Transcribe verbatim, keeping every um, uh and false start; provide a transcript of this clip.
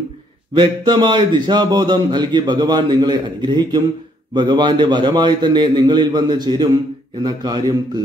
വ്യക്തമായ ദിശാബോധം നൽകി ഭഗവാൻ നിങ്ങളെ അനുഗ്രഹിക്കും. ഭഗവാന്റെ വരമായി തന്നെ നിങ്ങളിൽ വന്ന് ചേരും എന്ന കാര്യം.